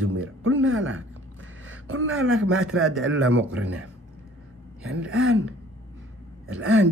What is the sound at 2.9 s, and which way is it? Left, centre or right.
Speech, right.